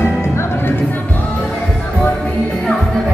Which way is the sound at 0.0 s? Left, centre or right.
Left.